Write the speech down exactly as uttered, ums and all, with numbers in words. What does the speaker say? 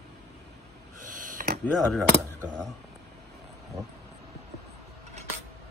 왜 알을 안 낳을까? 어?